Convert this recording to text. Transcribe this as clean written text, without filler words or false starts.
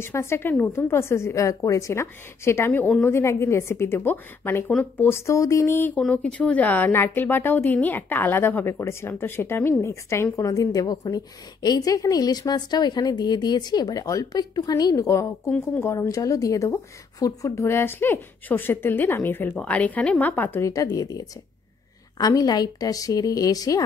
ইলিশ মাছটা একটা নতুন প্রসেস করেছিলাম, সেটা আমি অন্যদিন একদিন রেসিপি দেবো। মানে কোনো পোস্তও দিইনি, কোনো কিছু নারকেল বাটাও দিইনি, একটা আলাদাভাবে করেছিলাম, তো সেটা আমি নেক্সট টাইম কোনো দিন দেবো খুনি। এই যে এখানে ইলিশ মাছটাও এখানে দিয়ে দিয়েছি। এবারে অল্প একটুখানি কুমকুম গরম জলও দিয়ে দেবো। ফুটফুট ধরে আসলে সর্ষের তেল দিয়ে নামিয়ে ফেলবো। আর এখানে মা পাতুরিটা দিয়ে দিয়েছে। আমি লাইভটা সেরে এসে।